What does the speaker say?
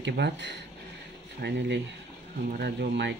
के बाद फाइनली हमारा जो माइक।